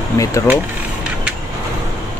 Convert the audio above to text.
Metro.